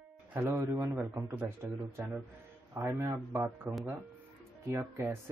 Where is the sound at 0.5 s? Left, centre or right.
Right.